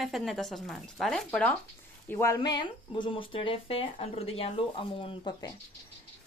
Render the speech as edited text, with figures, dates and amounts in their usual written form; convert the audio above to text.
M'he fet netes les mans, vale? Però igualment vos ho mostraré fer enrotllant-lo amb un paper.